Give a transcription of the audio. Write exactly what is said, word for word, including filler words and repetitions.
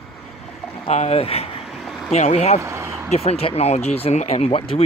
Uh, you know, we have different technologies, and, and what do we